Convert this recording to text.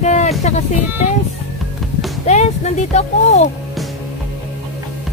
At saka si Tess. Tess, nandito ako.